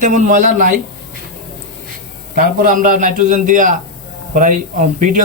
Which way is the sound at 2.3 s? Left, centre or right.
Right.